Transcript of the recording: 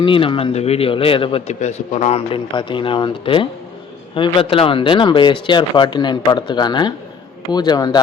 இனி நம்ம இந்த வீடியோவில் எதை பற்றி பேச போகிறோம் அப்படின்னு பார்த்தீங்கன்னா வந்துட்டு சமீபத்தில் வந்து நம்ம STR 49 படத்துக்கான பூஜை வந்து.